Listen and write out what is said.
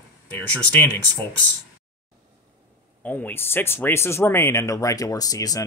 There's your standings, folks. Only 6 races remain in the regular season.